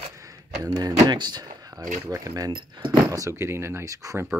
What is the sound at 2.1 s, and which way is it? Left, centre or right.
Speech, right.